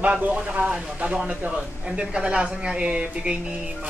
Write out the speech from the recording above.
Bago ako nagkaroon. And then kadalasan nga eh bigay ni